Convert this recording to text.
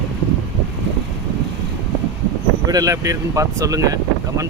வீடெல்லாம் எப்படி இருக்குன்னு பார்த்து சொல்லுங்கள், கமெண்ட்.